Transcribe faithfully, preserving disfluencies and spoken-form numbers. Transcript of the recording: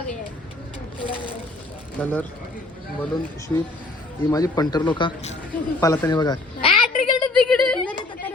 Colour balloon पिशवी. ही माझी punter लोका पालाताने बघा. तिकडे.